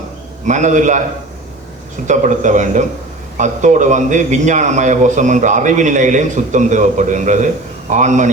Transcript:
மனதில் சுத்தப்படுத்த வேண்டும். அத்தோடு வந்து விஞ்ஞானமய கோஷம் என்ற அறிவு நிலையிலையும் சுத்தம் தேவைப்படுகின்றது. ஆன்ம.